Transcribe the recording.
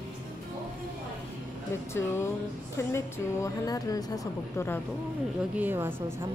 맥주, 캔맥주 하나를 사서 먹더라도 여기에 와서 사.